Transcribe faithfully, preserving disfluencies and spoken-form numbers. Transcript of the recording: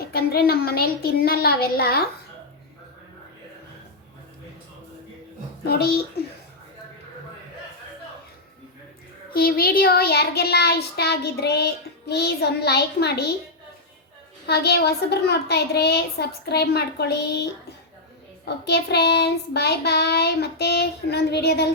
ಯಾಕಂದರೆ ನಮ್ಮ ಮನೇಲಿ ತಿನ್ನಲ್ಲ ಅವೆಲ್ಲ. ನೋಡಿ, ಈ ವಿಡಿಯೋ ಯಾರಿಗೆಲ್ಲ ಇಷ್ಟ ಆಗಿದ್ರೆ ಪ್ಲೀಸ್ ಒಂದು ಲೈಕ್ ಮಾಡಿ. ಹಾಗೆ ಹೊಸಬ್ರು ನೋಡ್ತಾ ಇದ್ದರೆ ಸಬ್ಸ್ಕ್ರೈಬ್ ಮಾಡ್ಕೊಳ್ಳಿ. ಓಕೆ ಫ್ರೆಂಡ್ಸ್, ಬಾಯ್ ಬಾಯ್. ಮತ್ತೆ ಇನ್ನೊಂದು ವಿಡಿಯೋದಲ್ಲಿ.